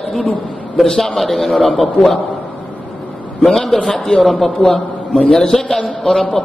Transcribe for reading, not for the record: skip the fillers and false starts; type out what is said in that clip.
Duduk bersama dengan orang Papua, mengambil hati orang Papua, menyelesaikan orang Papua.